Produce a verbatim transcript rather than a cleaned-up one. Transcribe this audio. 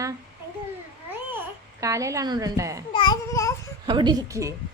കാലയിലാണോ ഇടണ്ടേ? അവിടെ ഇരിക്കേ.